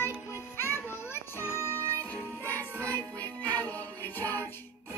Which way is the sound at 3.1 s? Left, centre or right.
Left.